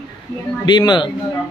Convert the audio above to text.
Bima.